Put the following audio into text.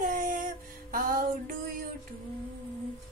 I am, how do you do?